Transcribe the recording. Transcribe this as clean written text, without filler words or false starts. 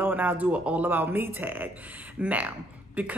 And I'll do an all about me tag. Now, because